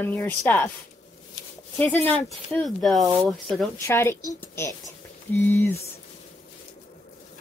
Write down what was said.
Your stuff. 'Tis not food, though, so don't try to eat it, please.